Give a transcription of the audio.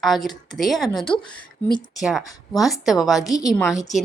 ಆಗಿರುತ್ತದೆ ಅನ್ನೋದು ಮಿಥ್ಯ. ವಾಸ್ತವವಾಗಿ ಈ ಮಾಹಿತಿಯನ್ನು.